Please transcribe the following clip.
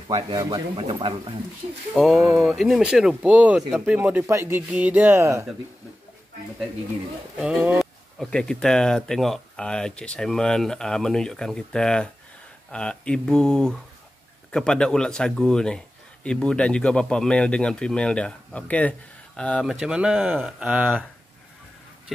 Buat dia buat macam parut lah. Oh, ini mesin rumput, tapi modified gigi dia. Tapi modified gigi dia. Oh. Okey, kita tengok Cik Simon menunjukkan kita ibu kepada ulat sagu ni. Ibu dan juga bapa male dengan female dia. Okey, macam mana?